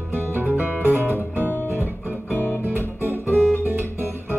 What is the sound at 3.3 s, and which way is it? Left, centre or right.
Guitar, left.